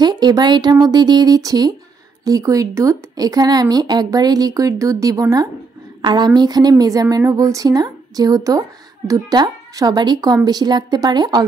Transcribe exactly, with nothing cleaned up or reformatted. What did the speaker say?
এবার এটার মধ্যে দিয়ে দিচ্ছি লিকুইড দুধ। এখানে আমি একবারেই লিকুইড দুধ দিব না, আর আমি এখানে মেজারমেন্টও বলছি না, যেহেতু দুধটা সবারই কম বেশি লাগতে পারে।